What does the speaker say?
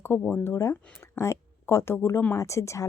দেখো বন্ধুরা, কতগুলো মাছের ঝাল।